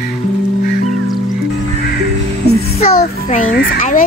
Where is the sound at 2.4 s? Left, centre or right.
Left.